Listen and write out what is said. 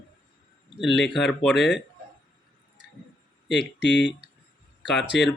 লেখার পরে একটি কাচের।